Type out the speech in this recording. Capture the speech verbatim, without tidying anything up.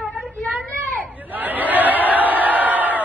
මොකද කියන්නේ?